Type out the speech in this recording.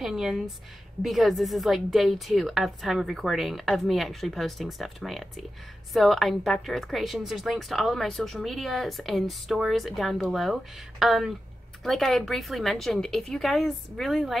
Opinions, because this is like day 2 at the time of recording of me actually posting stuff to my Etsy. So I'm Back to Earth Creations. There's links to all of my social medias and stores down below. Like I had briefly mentioned, if you guys really like